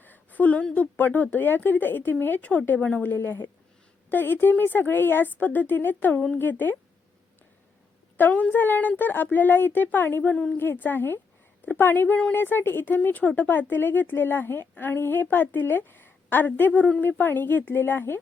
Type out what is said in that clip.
फुलून दुप्पट होतो. याकरिता इथे मी हे छोटे बनवलेले आहेत. तर इथे मी सगळे याच पद्धतीने तळून घेते. तळून झाल्यानंतर आपल्याला इथे पाणी बनवून घ्यायचं आहे. तर पाणी बनवण्यासाठी इथे मी छोटं पातेले घेतलेलं आहे आणि हे पातेले अर्धे भरून मी पाणी घेतलेलं आहे.